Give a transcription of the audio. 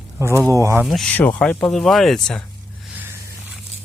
Волога. Ну що, хай поливається.